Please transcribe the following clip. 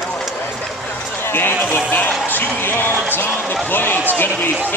Gain of about 2 yards on the play. It's going to be